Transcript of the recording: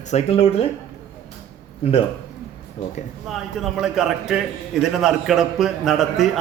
സൈക്കിളിന്റെ വീട്ടിൽ ഉണ്ടോ? ഓക്കെ. ആയിട്ട് നമ്മൾ കറക്റ്റ് ഇതിന്റെ നറുക്കെടുപ്പ് നടത്തി.